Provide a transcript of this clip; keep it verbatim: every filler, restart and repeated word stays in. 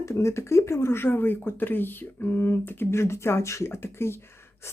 Не такий прям рожевий, котрий м, такий більш дитячий, а такий.